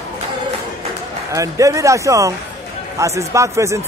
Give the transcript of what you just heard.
And David Ashong has his back facing to